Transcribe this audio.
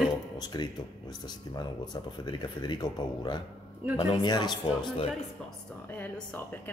Ho scritto questa settimana un WhatsApp a Federica: Federica, ho paura, ma non mi ha risposto. Non ti ho risposto, lo so perché.